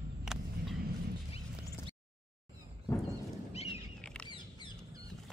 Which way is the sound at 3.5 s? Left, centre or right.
Left.